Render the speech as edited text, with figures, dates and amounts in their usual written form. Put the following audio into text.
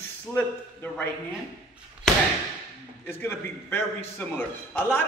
Slipped the right hand, bang. It's gonna be very similar. A lot